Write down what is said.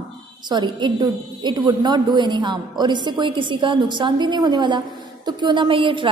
Sorry, it would not do any harm. और इससे कोई किसी का नुकसान भी नहीं होने वाला, तो क्यों ना मैं ये ट्राई।